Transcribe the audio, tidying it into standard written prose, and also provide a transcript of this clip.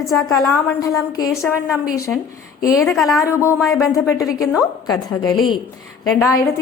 കലാമണ്ഡലം കേശവൻ നമ്പീശൻ ഏത് കലാരൂപവുമായി ബന്ധപ്പെട്ടിരിക്കുന്നു? കഥകളി. 2000.